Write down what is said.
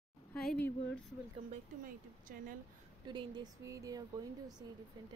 Hi viewers, welcome back to my YouTube channel. Today in this video you are going to see different